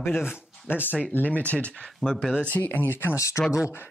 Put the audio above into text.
A bit of, let's say, limited mobility, and you kind of struggle.